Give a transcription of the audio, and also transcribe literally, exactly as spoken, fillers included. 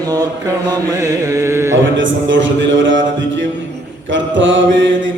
ഓർക്കണമേ. അവന്റെ സന്തോഷത്തിൽ അവരാനന്ദിക്കും. കർത്താവേ.